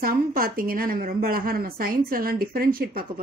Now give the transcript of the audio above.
Some பார்த்தீங்கன்னா நம்ம ரொம்ப அழகாக நம்ம சயின்ஸ்லாம் டிஃபரன்ஷியேட் பார்க்க போகிறோம்.